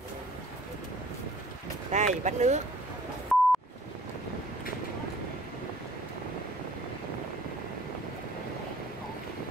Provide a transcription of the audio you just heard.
Đây, bánh nước.